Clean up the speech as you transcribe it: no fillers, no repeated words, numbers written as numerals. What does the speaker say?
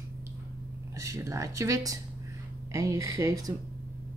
Dus je laat je wit en je geeft hem.